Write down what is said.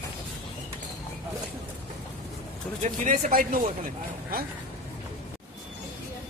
ফিরে এসে বাইক নেবো এখানে। হ্যাঁ।